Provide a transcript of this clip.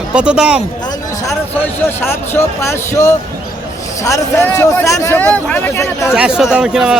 কত দাম? আলু 650, 700, 500, 450, 400। 400 দামে কিনা।